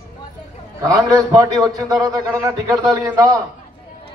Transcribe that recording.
Congress party వచ్చిన తర్వాత ఎక్కడన్నా టికెట్ తగిలిందా?